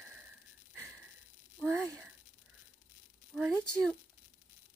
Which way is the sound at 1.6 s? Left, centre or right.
Centre.